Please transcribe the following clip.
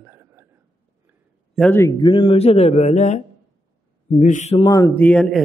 Yani günümüzde de böyle Müslüman diyen.